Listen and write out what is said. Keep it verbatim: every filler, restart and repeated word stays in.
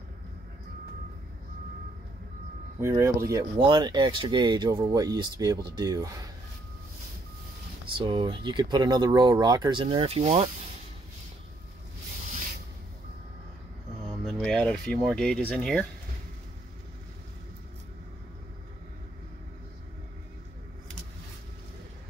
We were able to get one extra gauge over what you used to be able to do. So you could put another row of rockers in there if you want. Um, then we added a few more gauges in here.